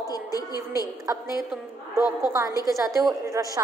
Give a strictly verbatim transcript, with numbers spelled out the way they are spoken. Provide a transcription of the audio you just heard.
In the evening. अपने तुम dog को कहाँ लेके जाते हो?